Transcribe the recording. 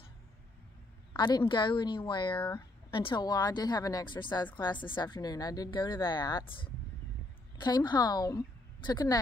I didn't go anywhere until, well, I did have an exercise class this afternoon. I did go to that. Came home, took a nap.